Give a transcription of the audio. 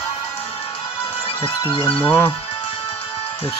Let's do one more. Let's